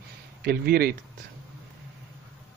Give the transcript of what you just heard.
ال V rated.